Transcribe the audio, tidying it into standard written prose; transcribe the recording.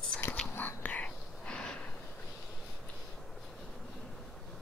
A little longer.